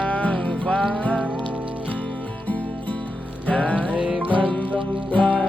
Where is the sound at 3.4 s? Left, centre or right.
Left.